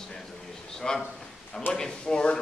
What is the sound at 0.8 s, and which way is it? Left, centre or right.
Speech, left.